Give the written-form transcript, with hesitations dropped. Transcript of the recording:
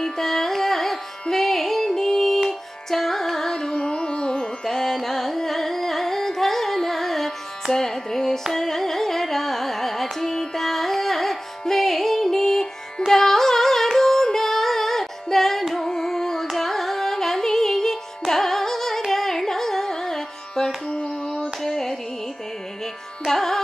ವೇಣಿ ಚಾರುನೂತನ ಘನ ಸದೃಶ ರಾಜಿತ ವೇಣಿ ದಾರುಣ ಧನುಜಾಲಿ ಧಾರಣ ಪಟುಚರಿತೆ.